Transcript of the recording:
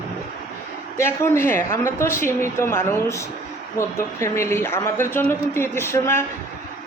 তো এখন হ্যাঁ, আমরা তো সীমিত মানুষ, মধ্য ফ্যামিলি, আমাদের জন্য কিন্তু ঈদের সময়।